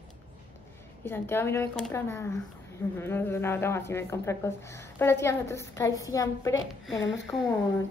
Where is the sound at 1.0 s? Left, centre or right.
Centre.